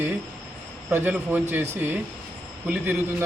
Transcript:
ప్రజలు ఫోన్ చేసి పులి తిరుగుతుంది.